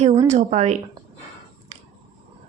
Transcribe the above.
ठेवून झोपावे.